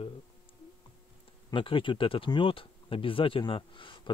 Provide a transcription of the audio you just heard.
Накрыть вот этот мед обязательно.